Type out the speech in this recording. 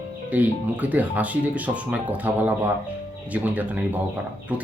এই মুখেতে হাসি রেখে সবসময় কথা বলা বা জীবনযাত্রা নির্বাহ করা।